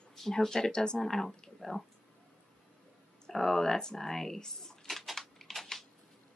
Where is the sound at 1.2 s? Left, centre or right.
Left.